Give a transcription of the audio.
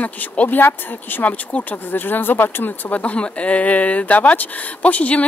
Jakiś obiad, jakiś ma być kurczak z ryżem, zobaczymy, co będą dawać. Posiedzimy.